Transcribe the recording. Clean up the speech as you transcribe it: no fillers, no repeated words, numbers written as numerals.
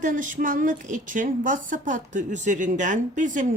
Danışmanlık için WhatsApp hattı üzerinden bizimle.